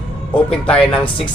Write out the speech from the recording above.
Open tayo ng 6